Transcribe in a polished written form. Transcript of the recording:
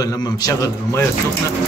لما بنشغل المية السخنة.